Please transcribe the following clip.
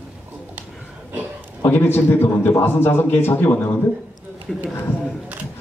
अघि नै चिन्तित हुनुहुन्थ्यो, भाषण सासन केही छ कि भन्दै हुनुहुन्थ्यो।